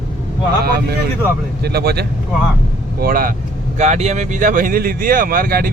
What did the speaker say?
કોળા પહોંચી ગયા કીધું આપણે. કેટલા પહોંચે? કોળા. કોળા. ગાડી અમે બીજા ભાઈને લીધી હે, અમારી ગાડી.